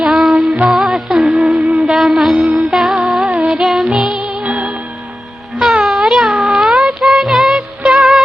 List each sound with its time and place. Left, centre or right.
0.0 s music: centre
1.6 s a sound: centre
2.0 s mantra: centre
2.6 s music: centre
3.2 s music: centre
3.5 s music: centre
5.8 s music: centre